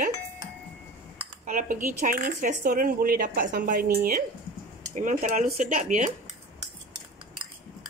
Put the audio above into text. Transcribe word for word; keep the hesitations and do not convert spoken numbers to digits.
Kalau pergi Chinese restaurant boleh dapat sambal ini ya. Memang terlalu sedap ya.